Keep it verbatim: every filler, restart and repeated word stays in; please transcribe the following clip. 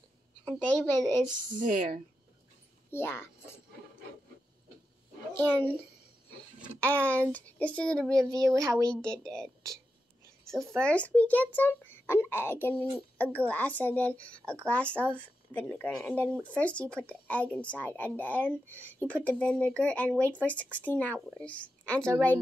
And David is there. Yeah. And and this is a review how we did it. So first we get some an egg and then a glass and then a glass of vinegar. And then first you put the egg inside and then you put the vinegar and wait for sixteen hours. And so right.